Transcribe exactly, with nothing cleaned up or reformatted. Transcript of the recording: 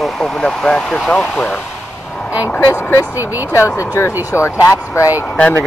Opened up practice elsewhere. And Chris Christie vetoes the Jersey Shore tax break. And the